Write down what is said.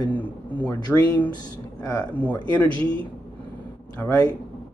More dreams, more energy, all right?